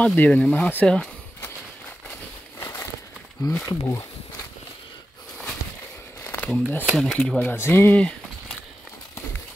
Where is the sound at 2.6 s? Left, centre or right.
Left.